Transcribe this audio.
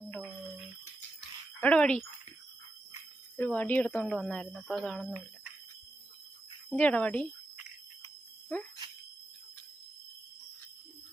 ഉണ്ടോ? എവിടെ വടി? ഒരു വടി എടുത്തോണ്ട് വന്നായിരുന്നു, അപ്പോൾ അത് കാണുന്നില്ല. എന്തിയാടാ വടി? ഉം?